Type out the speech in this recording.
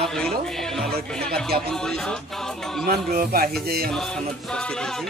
কৰিলোঁ, আপোনালৈ ধন্যবাদ জ্ঞাপন কৰিছোঁ, ইমান দূৰৰ পৰা আহি যে এই অনুষ্ঠানত উপস্থিত হৈছে।